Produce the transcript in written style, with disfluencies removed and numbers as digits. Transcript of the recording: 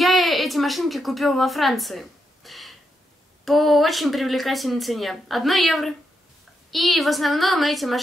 Я эти машинки купил во Франции по очень привлекательной цене. 1 евро. И в основном эти машинки